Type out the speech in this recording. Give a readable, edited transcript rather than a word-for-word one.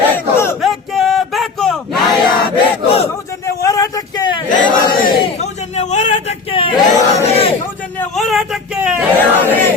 ಬೇಕೇ ಬೇಕು. ಸೌಜನ್ಯ ಹೋರಾಟಕ್ಕೆ, ಸೌಜನ್ಯ ಹೋರಾಟಕ್ಕೆ, ಸೌಜನ್ಯ ಹೋರಾಟಕ್ಕೆ.